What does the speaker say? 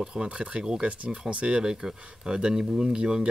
Retrouve un très très gros casting français avec Dany Boon, Guillaume.